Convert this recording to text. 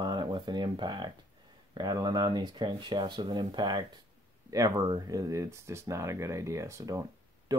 On it with an impact. Rattling on these crankshafts with an impact ever, it's just not a good idea. So don't.